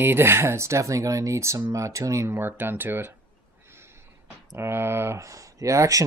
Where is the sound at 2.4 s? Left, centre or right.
Right.